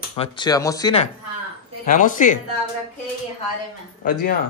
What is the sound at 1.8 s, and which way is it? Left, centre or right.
Speech, left.